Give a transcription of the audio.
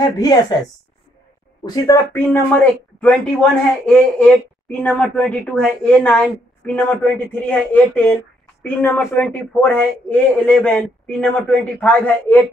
है VSS। उसी तरह पिन नंबर 21 है A8, pin number 22 है A9, pin number 23 है A10, pin number 24 है A11, pin number 25 है A12।